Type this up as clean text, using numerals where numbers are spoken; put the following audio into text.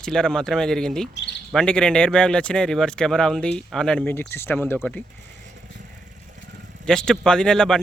చిల్లర మాత్రమే తిరిగింది. బండికి రెండు ఎయిర్ బ్యాగులు వచ్చినాయి. రివర్స్ కెమెరా ఉంది. Online music system ఉంది ఒకటి. జస్ట్ 10 నెలల బండి.